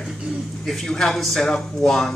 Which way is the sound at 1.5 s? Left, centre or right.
Centre.